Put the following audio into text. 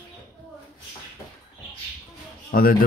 هذا.